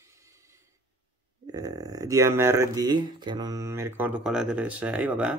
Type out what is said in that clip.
DMRD, che non mi ricordo qual è delle 6, vabbè.